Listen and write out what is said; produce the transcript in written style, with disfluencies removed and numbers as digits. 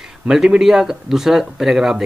Multimedia का दूसरा paragraph.